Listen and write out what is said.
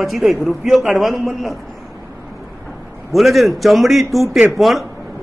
પછી તો એક રૂપિયો કાઢવાનું મન ન થાય. બોલે છે ને, ચમડી તૂટે પણ.